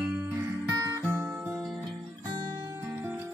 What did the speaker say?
(no speech)